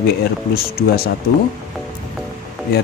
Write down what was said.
WR plus 21. Ya,